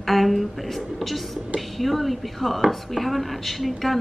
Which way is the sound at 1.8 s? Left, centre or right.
Centre.